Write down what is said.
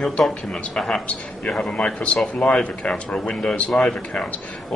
Your documents. Perhaps you have a Microsoft Live account or a Windows Live account.